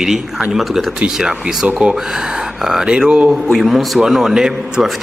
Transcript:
Hanyuma tugahita tuyishyira ku isoko. Rero uyu munsi wa none tubafite.